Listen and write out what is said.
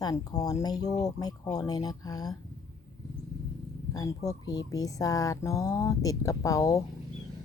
สั่นคลอนไม่โยกไม่คลอนเลยนะคะ การพวกผีปีศาจเนาะติดกระเป๋า